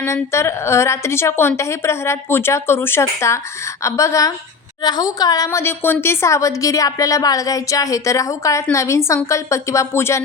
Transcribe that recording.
नंतर रात्रीच्या कोणत्याही प्रहरात पूजा करू शकता. बघा, राहू काळामध्ये कोणती सावधगिरी आपल्याला बाळगायची आहे? तर राहू काळात नवीन संकल्प किंवा पूजा.